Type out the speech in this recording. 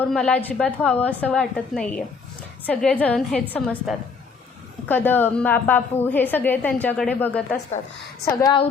मला अजिबात व्हावं असं वाटत नाही आहे. सगळेजण हेच समजतात. कदम, बापू हे सगळे त्यांच्याकडे बघत असतात. सगळं.